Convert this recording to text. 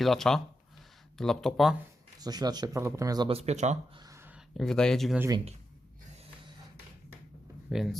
Zasilacza do laptopa. Zasilacz się prawdopodobnie zabezpiecza i wydaje dziwne dźwięki. Więc.